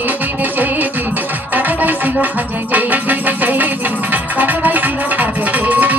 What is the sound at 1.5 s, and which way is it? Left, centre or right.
Music, right.